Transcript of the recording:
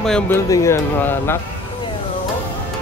Ba yung building yan, nak?